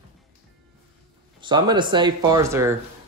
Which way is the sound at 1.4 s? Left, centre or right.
Centre.